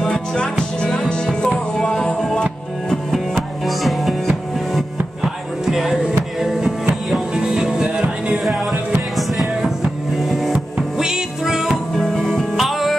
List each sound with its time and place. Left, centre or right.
0.0 s music: centre
3.1 s music: centre
5.2 s music: centre
9.1 s music: centre
12.0 s music: centre